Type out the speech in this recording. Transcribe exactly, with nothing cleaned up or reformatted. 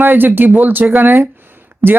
যে কি বলছে এখানে। যে।